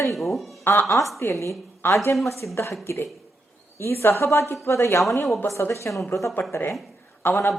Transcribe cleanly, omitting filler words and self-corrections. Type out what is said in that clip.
ಎಲ್ಲರಿಗೂ ಆ ಆಸ್ತಿಯಲ್ಲಿ ಆಜನ್ಮ ಸಿದ್ಧ ಹಕ್ಕಿದೆ. ಈ ಸಹಭಾಗಿತ್ವದ ಯಾವನೇ ಒಬ್ಬ ಸದಸ್ಯನು ಮೃತಪಟ್ಟರೆ ಅವನ.